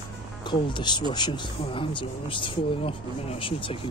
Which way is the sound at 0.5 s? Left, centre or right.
Centre.